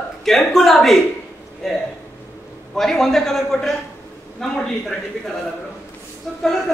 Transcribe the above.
ಕೆಂಪು ಗುಲಾಬಿ. ಏ, ಬರೀ ಒಂದೇ ಕಲರ್ ಕೊಟ್ರೆ ನಮ್ಮ ಹುಡುಗಿ ಈ ತರ ಟಿಪಿಕಲ್ ಅಲ್ಲ ಗುರು. ಸ್ವಲ್ಪ ಕಲರ್.